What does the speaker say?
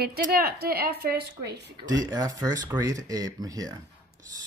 Det der, det er first grade figur. Det er first grade aben her.